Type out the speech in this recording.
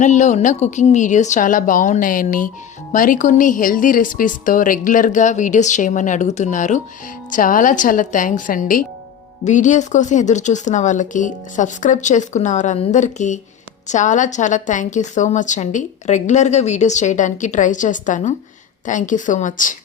ఛానల్లో ఉన్న cooking videos చాలా బాగున్నాయని, మరికొన్ని హెల్దీ రెసిపీస్తో రెగ్యులర్గా వీడియోస్ చేయమని అడుగుతున్నారు. చాలా చాలా thanks అండి. వీడియోస్ కోసం ఎదురు చూస్తున్న వాళ్ళకి, సబ్స్క్రైబ్ చేసుకున్న వారందరికీ చాలా చాలా thank you so much అండి. రెగ్యులర్గా వీడియోస్ చేయడానికి ట్రై చేస్తాను. Thank you so much.